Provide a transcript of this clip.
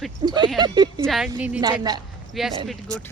ઝાડની નીચે વ્યાસપીઠ ગોઠવી.